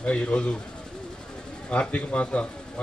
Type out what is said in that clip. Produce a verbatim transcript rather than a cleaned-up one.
ఈరోజు కార్తీక మాస.